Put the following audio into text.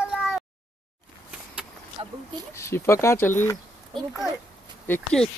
शिफा कहाँ चल रही है? एक।